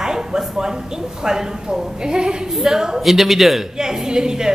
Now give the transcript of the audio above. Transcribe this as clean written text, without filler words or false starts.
I was born in Kuala Lumpur. So In the middle. Yes, in the middle.